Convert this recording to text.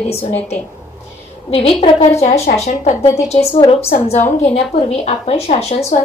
दिसून येते. विविध प्रकारच्या शासन पद्धतीचे स्वरूप समजावून घेण्यापूर्वी आपण शासन.